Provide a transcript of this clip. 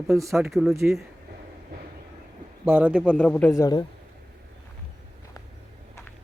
पण 60 किलोची 12 ते 15 फुटाची झाडं.